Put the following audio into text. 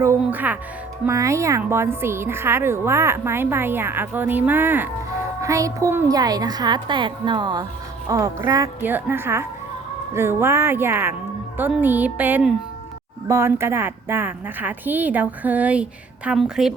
รุงค่ะ ไม้อย่างบอนสีนะคะ หรือว่าไม้ใบอย่างอโกนิมา ให้พุ่มใหญ่นะคะ แตกหน่อออกรากเยอะนะคะ หรือว่าอย่างต้นนี้เป็น บอนกระดาษด่างนะคะ ที่เราเคยทำคลิป